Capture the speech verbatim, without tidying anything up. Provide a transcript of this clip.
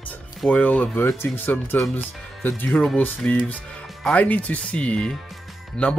Foil averting symptoms, the durable sleeves. I need to see number